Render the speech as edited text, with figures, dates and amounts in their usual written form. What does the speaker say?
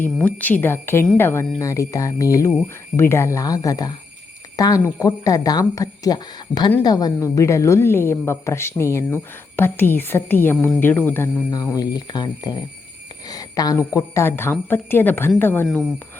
ಮುಚ್ಚಿದ ಕೆಂಡವನ್ನರಿತ ಮೇಲೂ ಬಿಡಲಾಗದ ತಾನು ಕೊಟ್ಟ ದಾಂಪತ್ಯ ಬಂಧವನ್ನು ಬಿಡಲೊಲ್ಲೆ ಎಂಬ ಪ್ರಶ್ನೆಯನ್ನು ಪತಿ ಸತಿಯ ಮುಂದಿಡುವುದನ್ನು ನಾವು ಇಲ್ಲಿ ಕಾಣ್ತೇವೆ. ತಾನು ಕೊಟ್ಟ ದಾಂಪತ್ಯದ ಬಂಧವನ್ನು.